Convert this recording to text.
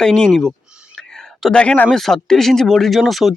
নিয়ে নিব। তো দেখেন আমি 36 ইঞ্চি বডির জন্য